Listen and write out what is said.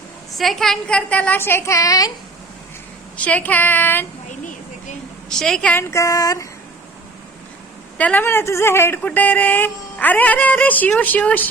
शेक hand कर त्याला, shake hand, shake hand, shake hand कर त्याला. म्हणा, तुझं हेड कुठे आहे रे? अरे अरे अरे, शिव शिव.